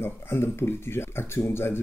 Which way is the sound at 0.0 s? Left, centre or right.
Left.